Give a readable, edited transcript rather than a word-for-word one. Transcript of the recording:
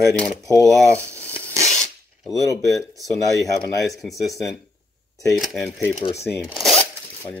Ahead, you want to pull off a little bit so now you have a nice consistent tape and paper seam on your